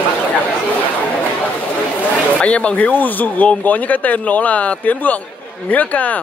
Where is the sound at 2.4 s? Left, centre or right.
Left.